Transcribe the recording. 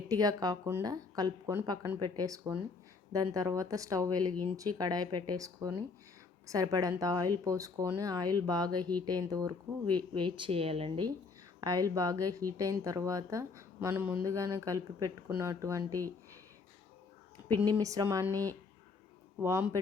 గట్టిగా కాకుండా కలుపుకొని పక్కన పెట్టేసుకొని, దాని తర్వాత స్టవ్ వెలిగించి కడాయి పెట్టేసుకొని సరిపడంత ఆయిల్ పోసుకొని ఆయిల్ బాగా హీట్ అయ్యేంత వరకు వెయిట్ చేయాలండి. ఆయిల్ బాగా హీట్ అయిన తర్వాత మనం ముందుగానే కలిపి పెట్టుకున్నటువంటి పిండి మిశ్రమాన్ని వామ్.